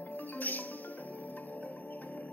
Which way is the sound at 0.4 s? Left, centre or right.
Left.